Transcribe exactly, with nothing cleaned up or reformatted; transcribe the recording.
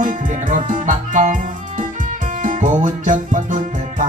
យគ្នារត់បាក់កង់ គោចិត្តបដូចតែប៉។